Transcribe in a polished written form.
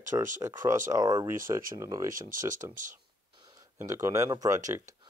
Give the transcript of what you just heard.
Actors across our research and innovation systems. In the GoNano project,